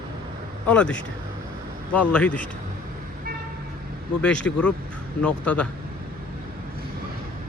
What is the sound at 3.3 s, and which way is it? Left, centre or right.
Vehicle, right.